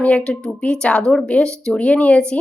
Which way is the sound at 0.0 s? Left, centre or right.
Left.